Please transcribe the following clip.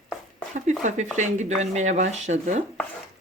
Hafif hafif rengi dönmeye başladı.